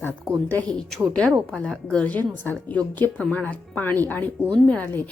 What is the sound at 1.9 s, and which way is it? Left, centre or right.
A woman's voice, centre.